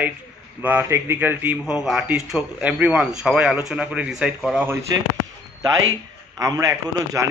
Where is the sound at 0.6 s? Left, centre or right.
Right.